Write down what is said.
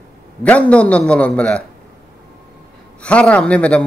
Gandondan bolan bile. Haram nemeden.